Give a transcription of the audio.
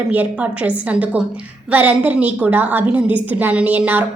ఏర్పాటు చేసినందుకు వారందరినీ కూడా అభినందిస్తున్నానని అన్నారు.